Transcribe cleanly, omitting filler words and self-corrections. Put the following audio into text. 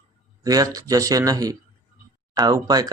વ્યર્થ જશે નહીં. આ ઉપાય.